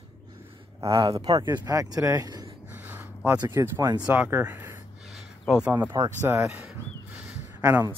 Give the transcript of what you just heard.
The park is packed today. Lots of kids playing soccer, both on the park side and on the